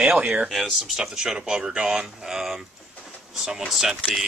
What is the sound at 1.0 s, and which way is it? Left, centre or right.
Speech, centre.